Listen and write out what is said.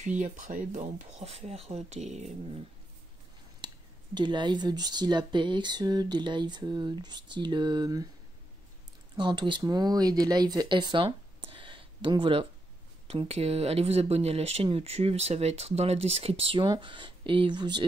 Puis après, ben, on pourra faire des lives du style Apex, des lives du style Gran Turismo et des lives F1. Donc voilà. Donc allez vous abonner à la chaîne YouTube, ça va être dans la description. Et vous,